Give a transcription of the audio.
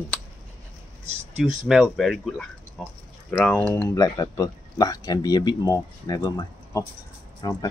Still smell very good lah. Oh, ground black pepper. Bah, can be a bit more. Never mind. Oh, ground pepper.